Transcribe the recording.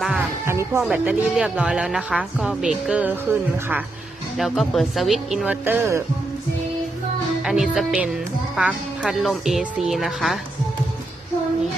บ้าง อันนี้พ่วงแบตเตอรี่เรียบร้อยแล้วนะคะ ก็เบรกเกอร์ขึ้นค่ะ แล้วก็เปิดสวิตช์อินเวอร์เตอร์ อันนี้จะเป็นปลั๊กพัดลม AC นะคะ นี่